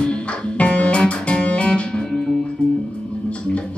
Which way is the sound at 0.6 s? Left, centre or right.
Left.